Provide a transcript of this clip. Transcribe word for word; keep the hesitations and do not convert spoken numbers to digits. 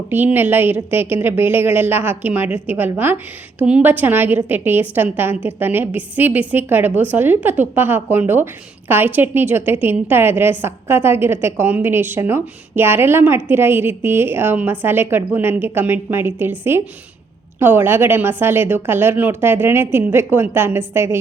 Protein ಎಲ್ಲ ಇರುತ್ತೆ, ಏಕೆಂದರೆ ಬೇಳೆಗಳೆಲ್ಲ ಹಾಕಿ ಮಾಡಿರ್ತೀವಲ್ವ, ತುಂಬ ಚೆನ್ನಾಗಿರುತ್ತೆ ಟೇಸ್ಟ್ ಅಂತ ಅಂತಿರ್ತಾನೆ. ಬಿಸಿ ಬಿಸಿ ಕಡುಬು ಸ್ವಲ್ಪ ತುಪ್ಪ ಹಾಕ್ಕೊಂಡು ಕಾಯಿ ಚಟ್ನಿ ಜೊತೆ ತಿಂತಾಯಿದ್ರೆ ಸಖತ್ತಾಗಿರುತ್ತೆ ಕಾಂಬಿನೇಷನು. ಯಾರೆಲ್ಲ ಮಾಡ್ತೀರಾ ಈ ರೀತಿ ಮಸಾಲೆ ಕಡುಬು ನನಗೆ ಕಮೆಂಟ್ ಮಾಡಿ ತಿಳಿಸಿ. ಒಳಗಡೆ ಮಸಾಲೆದು ಕಲರ್ ನೋಡ್ತಾ ಇದ್ರೇ ತಿನ್ನಬೇಕು ಅಂತ ಅನ್ನಿಸ್ತಾ ಇದೆ.